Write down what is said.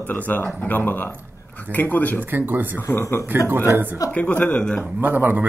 ったらさ、ガンマが。健康でしょ。健康ですよ。健康体ですよ。健康体だよね。まだまだ飲め